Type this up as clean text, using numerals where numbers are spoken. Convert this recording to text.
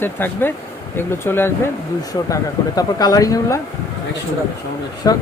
থাকবে, এগুলো চলে আসবে 200 টাকা করে। তারপর কালারিং এগুলো।